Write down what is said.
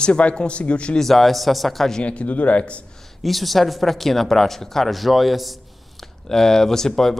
Você vai conseguir utilizar essa sacadinha aqui do Durex. Isso serve para quê na prática? Cara, joias, você pode,